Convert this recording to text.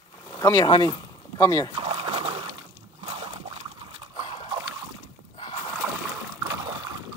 Come here, honey. Come here.